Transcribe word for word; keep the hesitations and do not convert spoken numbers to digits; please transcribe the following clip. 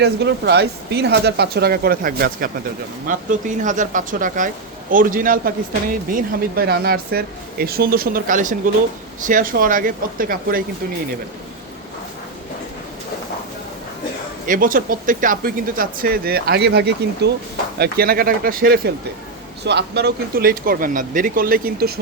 ড্রেসগুলোর price তিন হাজার পাঁচশো টাকা করে থাকবে আজকে আপনাদের জন্য। মাত্র তিন হাজার পাঁচশো টাকায় অরিজিনাল পাকিস্তানি বিন হামিদ ভাই রানার্সের এই সুন্দর সুন্দর কালেকশনগুলো শেষ হওয়ার আগে প্রত্যেক আপুরাই কিন্তু নিয়ে নেবেন। এবছর প্রত্যেকটা আপুই কিন্তু চাচ্ছে যে আগে ভাগে কিন্তু কেনাকাটাটা সেরে ফেলতে। সো আপনারাও কিন্তু লেট করবেন না, দেরি করলে কিন্তু।